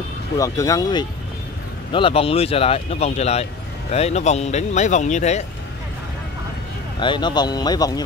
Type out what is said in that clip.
Của đoạn Trường Ngăn quý vị. Nó là vòng lui trở lại, nó vòng trở lại. Đấy, nó vòng đến mấy vòng như thế. Đấy, nó vòng mấy vòng như.